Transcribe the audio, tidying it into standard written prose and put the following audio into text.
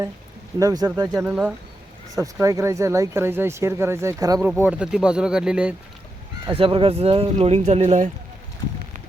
न विसरता चॅनलला सबस्क्राईब करायचं आहे, लाईक करायचं आहे, शेअर करायचं आहे. खराब रोपं वाटतात ती बाजूला काढलेली आहेत. अशा प्रकारचं लोडिंग चाललेलं आहे.